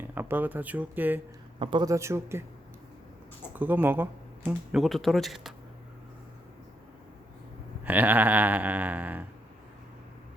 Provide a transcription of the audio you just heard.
아빠가 다 주울게. 아빠가 다 주울게. 그거 먹어. 응, 요것도 떨어지겠다.